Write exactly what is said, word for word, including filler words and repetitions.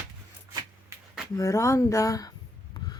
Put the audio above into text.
Веранда.